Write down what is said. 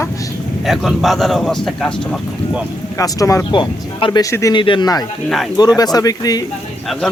এখন বাজার অবস্থা কাস্টমার খুব কম। কাস্টমার কম, আর বেশি দিন ঈদের নাই। নাই। গরু বেচা বিক্রি এখন।